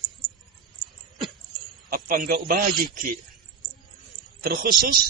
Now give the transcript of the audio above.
Appanggau' bajiki. Terkhusus